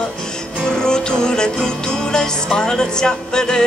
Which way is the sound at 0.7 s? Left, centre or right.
Centre.